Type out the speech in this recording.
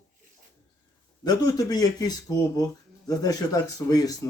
Дадуть тобі якийсь кубок за те, що так свиснув.